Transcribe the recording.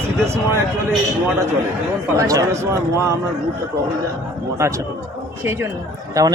শীতের সময় অ্যাকচুয়ালি মোয়াটা চলে, গরমের সময় মোয়া আপনার গুড়টা টক হয়ে যায়, মোয়াটা। আচ্ছা, সেই জন্য। তার মানে।